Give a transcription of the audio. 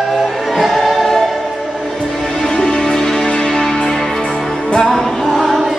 My